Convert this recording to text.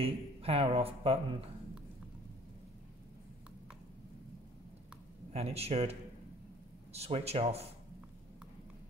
The power off button and it should switch off.